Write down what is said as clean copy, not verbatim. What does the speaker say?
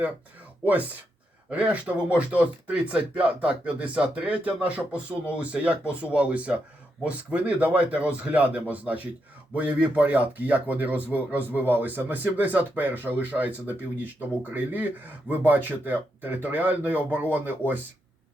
Ось решта ви можете, от 35, так, 53 наша посунулася, як посувалися москвини. Давайте розглянемо, значить, бойові порядки, як вони розвивалися. На 71 лишається на північному крилі. Ви бачите територіальної оборони, ось.